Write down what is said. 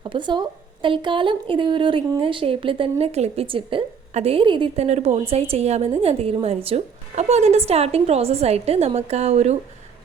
അപ്പോൾ തൽക്കാലം ഇത് ഒരു റിങ് ഷേപ്പിൽ തന്നെ കിളിപ്പിച്ചിട്ട് അതേ രീതിയിൽ തന്നെ ഒരു ബോൺസായി ചെയ്യാമെന്ന് ഞാൻ തീരുമാനിച്ചു. അപ്പോൾ അതിന്റെ സ്റ്റാർട്ടിങ് പ്രോസസ്സായിട്ട് നമുക്ക് ആ ഒരു